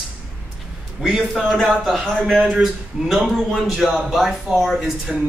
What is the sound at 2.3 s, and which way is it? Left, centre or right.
Speech, right.